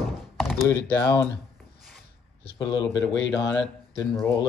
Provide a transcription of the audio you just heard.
I glued it down, just put a little bit of weight on it, didn't roll